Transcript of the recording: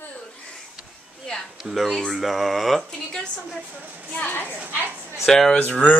Food. Yeah. Lola. Can you get us some good food? Yeah, Sarah's room.